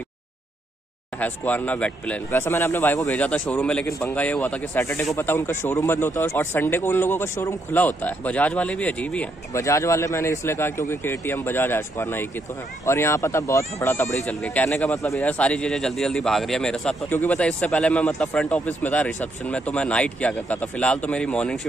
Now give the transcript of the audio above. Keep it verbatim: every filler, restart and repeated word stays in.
हैस्कवार्ना wait plane. वैसे मैंने अपने भाई को भेजा था शोरूम में, लेकिन पंगा ये हुआ था कि सैटरडे को पता उनका शोरूम बंद होता है और संडे को उन लोगों का शोरूम खुला होता है। बजाज वाले भी अजीब ही हैं। बजाज वाले मैंने इसलिए कहा क्योंकि के टी एम बजाज हैस्कवार्ना एक ही तो है। और यहाँ पता बहुत हबड़ा तबड़ी चल रही है। कहने का मतलब यह है सारी चीजें जल्दी जल्दी भाग रही है मेरे साथ, तो क्योंकि पता इससे पहले मैं मतलब फ्रंट ऑफिस में था, रिसेप्शन में, तो मैं नाइट किया करता था। फिलहाल तो मेरी मॉर्निंग शिफ्ट।